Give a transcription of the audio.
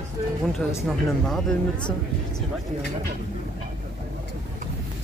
Darunter ist noch eine Marvel-Mütze. Ich zeig die mal.